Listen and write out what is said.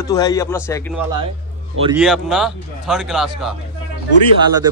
तो है ये अपना सेकंड वाला है और ये अपना थर्ड क्लास का। बुरी हालत है।